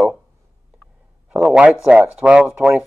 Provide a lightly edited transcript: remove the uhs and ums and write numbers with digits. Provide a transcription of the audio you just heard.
For the White Sox, 12 of 25.